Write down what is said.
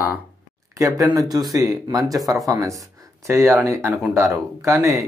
కెప్టెన్ను చూసి మంచి పర్ఫార్మెన్స్ చేయాలని అనుకుంటారు. కానీ